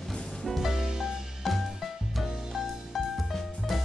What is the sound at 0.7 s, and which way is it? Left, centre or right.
Music, centre.